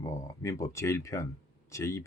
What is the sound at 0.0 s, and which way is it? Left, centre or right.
Speech, centre.